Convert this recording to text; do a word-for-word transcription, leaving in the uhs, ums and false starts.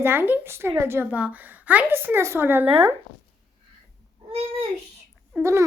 Neden girmişler acaba? Hangisine soralım? Mümüş. Bunu.